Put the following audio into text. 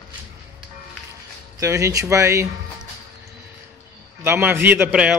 Então a gente vai dar uma vida para ela.